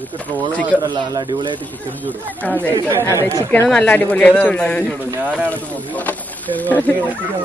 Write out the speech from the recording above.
അതെ അതെ, ചിക്കൻ നല്ല അടിപൊളിയായിട്ട് ചുടും. ഞാനാണിത് മൊത്തം.